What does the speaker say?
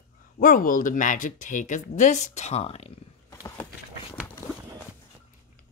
Where will the magic take us this time?